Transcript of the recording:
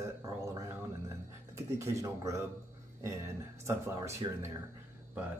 That are all around, and then they get the occasional grub and sunflowers here and there. But